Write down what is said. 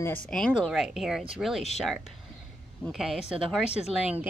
This angle right here, it's really sharp. Okay, so the horse is laying